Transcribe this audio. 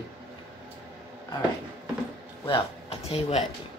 All right. Well, I'll tell you what.